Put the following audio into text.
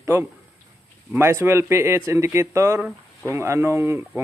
Ito, may soil pH indicator kung